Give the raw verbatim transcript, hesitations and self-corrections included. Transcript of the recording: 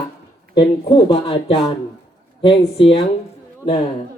เป็นคู่บาอาจารย์ แห่งเสียงนะ.